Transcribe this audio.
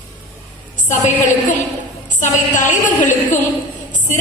சபைகளுக்கும் சபை தலைவர்களுக்கும்.